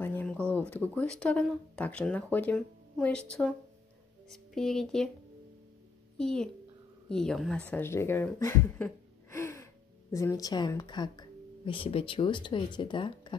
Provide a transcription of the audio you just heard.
Наклоняем голову в другую сторону, также находим мышцу спереди и ее массажируем. Замечаем, как вы себя чувствуете, да, как